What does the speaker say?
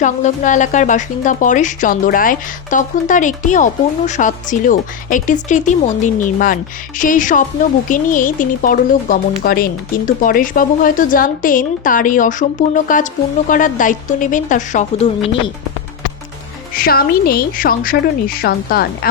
সংলগ্ন এলাকার বাসিন্দা পরেশ চন্দ্র রায়, তখন তার একটি অপূর্ণ স্বাদ ছিল একটি স্মৃতি মন্দির নির্মাণ। সেই স্বপ্ন বুকে নিয়েই তিনি পরলোক গমন করেন। কিন্তু পরেশবাবু হয়তো জানতেন তার এই অসম্পূর্ণ কাজ পূর্ণ করার দায়িত্ব নেবেন তার সহধর্মিণী। স্বামী নেই, সংসারও নিঃসন্তান।